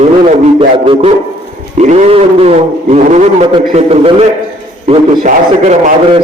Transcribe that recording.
ಏನೇನು ಅಭಿವೃದ್ಧಿ ಆಗಬೇಕು, ಇದೇ ಒಂದು ಈ ಹುನಗುಂದ ಮತಕ್ಷೇತ್ರದಲ್ಲೇ ಇವತ್ತು ಶಾಸಕರ ಮಾದರಿ.